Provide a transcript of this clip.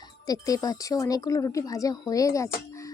দেখতেই পাচ্ছ অনেকগুলো রুটি ভাজা হয়ে গেছে।